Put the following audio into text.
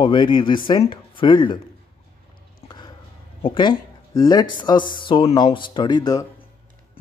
A very recent field. Okay, let's us so now study the